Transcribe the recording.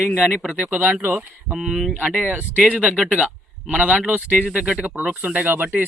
కానీ ప్రతి ఒక్క దాంట్లో అంటే స్టేజ్ తగ్గట్టుగా మన దాంట్లో స్టేజ్ తగ్గట్టుగా ప్రొడక్ట్స్ ఉంటాయి కాబట్టి.